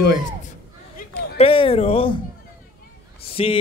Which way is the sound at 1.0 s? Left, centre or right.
Left.